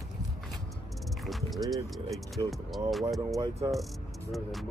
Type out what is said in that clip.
With the red, yeah, they killed them all white on white top. Bro, that.